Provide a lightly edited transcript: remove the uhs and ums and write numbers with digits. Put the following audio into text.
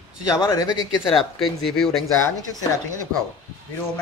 Xin chào bác đã đến với kênh Kiên Xe Đạp, kênh review đánh giá những chiếc xe đạp chính hãng nhập khẩu. Video hôm nay.